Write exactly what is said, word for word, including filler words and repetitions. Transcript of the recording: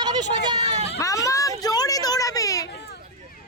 মাম্মাম জোরে দৌড়াবে।